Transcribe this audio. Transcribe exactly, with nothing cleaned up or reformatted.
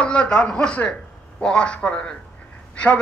আল্লাহ দান করছে প্রকাশ করে নাই। সব।